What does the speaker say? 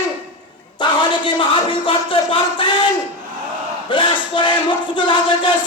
তাহলে কি মাহফিল করতে পারতেন? বিলাসপুরে মুক্তিযোদ্ধাদেরকে।